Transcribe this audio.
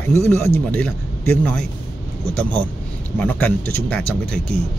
Ngữ nữa, nhưng mà đấy là tiếng nói của tâm hồn mà nó cần cho chúng ta trong cái thời kỳ.